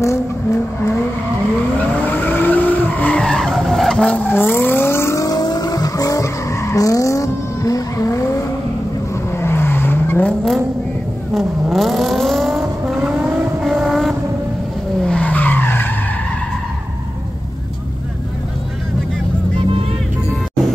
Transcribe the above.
(no speech)